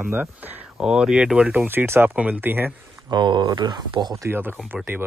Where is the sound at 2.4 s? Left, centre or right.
Right.